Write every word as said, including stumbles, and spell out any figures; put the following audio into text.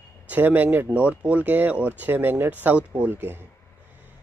छः magnet north pole के हैं और छः magnet south pole के हैं।